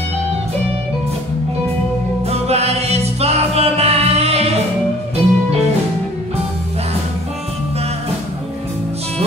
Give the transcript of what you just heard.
Nobody's fault but mine.